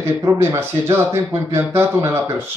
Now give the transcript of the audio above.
Che il problema si è già da tempo impiantato nella persona.